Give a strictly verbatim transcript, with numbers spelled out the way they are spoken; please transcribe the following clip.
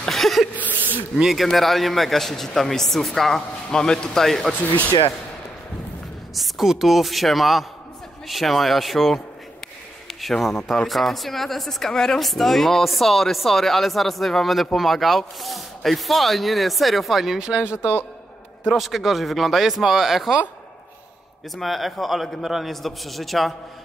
Mnie generalnie mega siedzi ta miejscówka. Mamy tutaj oczywiście skutów, siema. Siema, Jasiu. Siema, Natalka. Siema, ten se z kamerą stoi. No sorry, sorry, ale zaraz tutaj wam będę pomagał. Ej, fajnie, nie, serio fajnie. Myślałem, że to troszkę gorzej wygląda. Jest małe echo? Jest małe echo, ale generalnie jest do przeżycia.